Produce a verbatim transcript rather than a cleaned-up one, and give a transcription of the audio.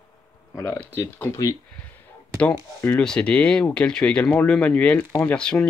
Voilà, qui est compris dans le C D, auquel tu as également le manuel en version